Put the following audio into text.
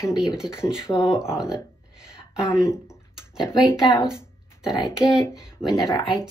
Can be able to control all the breakouts that I get whenever I